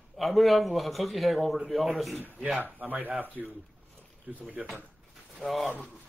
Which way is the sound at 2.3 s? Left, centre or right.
Right.